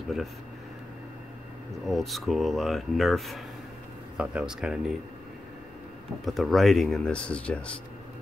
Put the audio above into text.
But if old school Nerf, I thought that was kind of neat. But the writing in this is just